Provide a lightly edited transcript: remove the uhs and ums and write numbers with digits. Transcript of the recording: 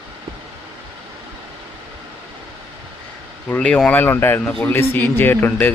പുള്ളി ഓൺലൈനിലുണ്ടായിരുന്നു, പുള്ളി സീൻ ചെയ്തിട്ടുണ്ട്.